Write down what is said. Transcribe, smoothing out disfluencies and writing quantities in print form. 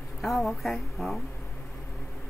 Oh, okay. Well.